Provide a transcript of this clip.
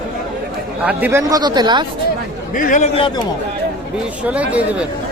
আর দিবেন কততে লাস্ট? 20 হলে দিয়া দেবো। 20 হলে দিয়ে দিবেন।